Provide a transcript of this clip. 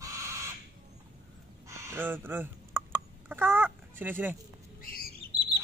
Terus, terus. Kakak, sini, sini.